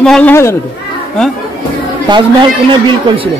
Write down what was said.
তাজমহল নহয় জানো এইটো? হা, তাজমহল কোনে বিল্ড কৰিছিলে?